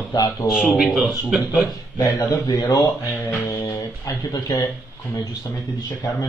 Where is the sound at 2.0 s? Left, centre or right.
Left.